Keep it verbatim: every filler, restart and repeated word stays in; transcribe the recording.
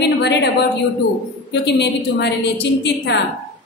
Been worried about you too, क्योंकि मैं भी तुम्हारे लिए चिंतित था।